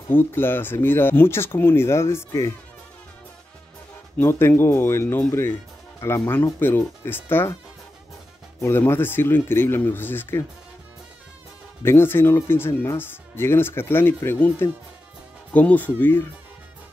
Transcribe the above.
Jutla, se mira muchas comunidades que no tengo el nombre a la mano, pero está, por demás decirlo, increíble, amigos. Así es que vénganse y no lo piensen más. Lleguen a Ixcatlán y pregunten cómo subir.